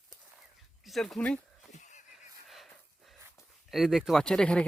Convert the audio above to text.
কিসের খুনি? এই দেখতে পাচ্ছেন এখানে।